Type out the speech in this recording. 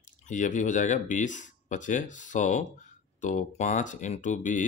ये भी हो जाएगा 20 पचे 100, तो 5 इंटू 20।